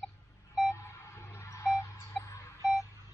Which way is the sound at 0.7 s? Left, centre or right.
Left.